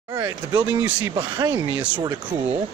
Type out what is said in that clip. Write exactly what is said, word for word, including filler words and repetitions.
All right, the building you see behind me is sort of cool.